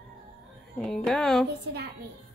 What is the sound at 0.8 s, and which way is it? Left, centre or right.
Speech, centre.